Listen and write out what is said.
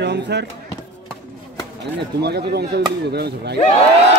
Wrong sir. তোমার কাছে wrong sir লিখবো রাইট।